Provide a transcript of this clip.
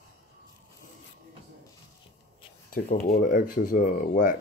Take off all the excess wax.